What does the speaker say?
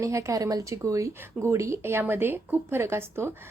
आणि ह्या कॅरमलची गोडी यामध्ये खूप फरक असतो.